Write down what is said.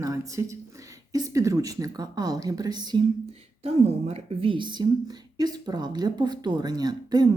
15 із підручника Алгебра 7 та номер 8 із вправ для повторення теми.